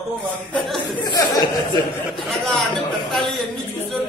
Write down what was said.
అలాగా అంటే పెట్టాలి, ఎన్ని చూసారు.